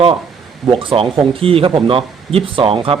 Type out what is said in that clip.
ก็บวก 2 คงที่ครับผมเนาะ22ครับ